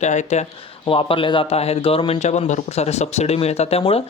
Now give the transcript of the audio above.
आहेत त्या वापरल्या जात आहेत. गव्हर्मेंटच्या पण भरपूर साऱ्या सबसिडी मिळतात, त्यामुळं.